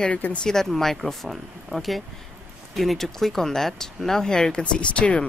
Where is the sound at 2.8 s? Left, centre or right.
Centre.